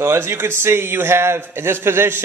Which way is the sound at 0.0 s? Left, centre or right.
Right.